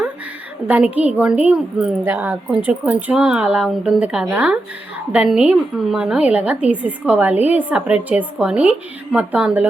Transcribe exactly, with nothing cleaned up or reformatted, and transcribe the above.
దానికి ఇగోండి, కొంచెం కొంచెం అలా ఉంటుంది కదా, దాన్ని మనం ఇలాగ తీసేసుకోవాలి సపరేట్ చేసుకొని మొత్తం అందులో.